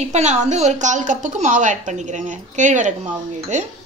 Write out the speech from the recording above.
இப்போ நான் வந்து ஒரு 1/4 கப்புக்கு மாவு ஆட் பண்ணிக்கிறேங்க. கேழ்வரகு மாவுங்க இது.